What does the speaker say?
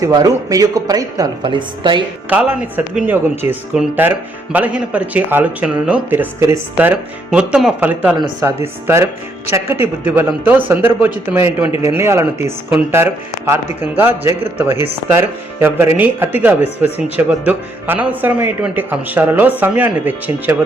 వారు మీ యొక్క ప్రయత్నాలు ఫలిస్తాయి. కాలాన్ని సద్వినియోగం చేసుకుంటారు. బలహీనపరిచే ఆలోచనలను తిరస్కరిస్తారు. ఉత్తమ ఫలితాలను సాధిస్తారు. చక్కటి బుద్ధిబలంతో సందర్భోచితమైనటువంటి నిర్ణయాలను తీసుకుంటారు. ఆర్థికంగా జాగ్రత్త వహిస్తారు. ఎవరిని అతిగా విశ్వసించవద్దు. అనవసరమైనటువంటి అంశాలలో సమయాన్ని వెచ్చించవద్దు.